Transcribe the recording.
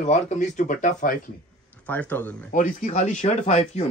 सलवार कमीज दुपट्टा 5 में, 5000 में। और इसकी खाली शर्ट 5 की।